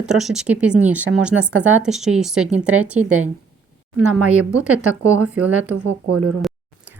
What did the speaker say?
Трошечки пізніше, можна сказати, що їй сьогодні третій день. Вона має бути такого фіолетового кольору.